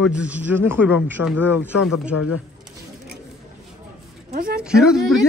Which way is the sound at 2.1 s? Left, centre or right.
Left.